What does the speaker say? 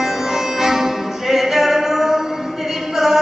Вже давно він.